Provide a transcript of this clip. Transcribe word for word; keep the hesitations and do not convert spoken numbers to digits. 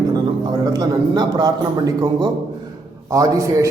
பண்ணணும். அவரிடத்துல நன்னா பிரார்த்தனை பண்ணிக்கோங்க. ஆதிசேஷ.